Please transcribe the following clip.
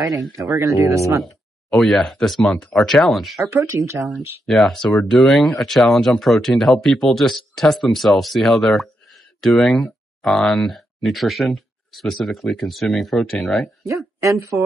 Exciting that we're going to do this month. Oh yeah, this month. Our challenge. Our protein challenge. Yeah, so we're doing a challenge on protein to help people just test themselves, see how they're doing on nutrition, specifically consuming protein, right? Yeah, and for